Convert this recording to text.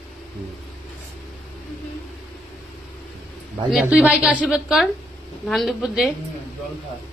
তুই ভাইকে আশীর্বাদ কর, ধান দুপুর দে।